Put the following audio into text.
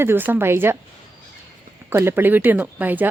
ദിവസം വൈജ കൊല്ലപ്പള്ളി വീട്ടിൽ നിന്നു. വൈജ